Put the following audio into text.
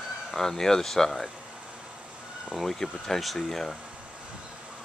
On the other side, and we could potentially.